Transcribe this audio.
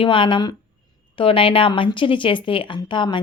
అభిమానంతోనైనా మంచిని చేస్తే అంతా మంచి.